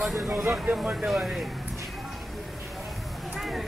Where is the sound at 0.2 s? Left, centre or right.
Right.